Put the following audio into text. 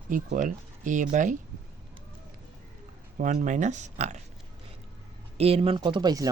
Equal A by one minus R. এর মান কত পাইছিলাম?